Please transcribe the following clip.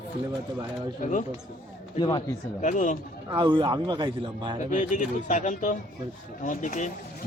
কে মাখিয়েছিল? কাকু। আমি মাখাইছিলাম ভাই। কাকু, এদিকে একটু তাকান তো আমার দিকে।